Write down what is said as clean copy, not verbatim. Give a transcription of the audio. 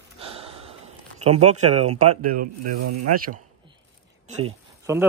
Son boxers de don Nacho. Sí, son de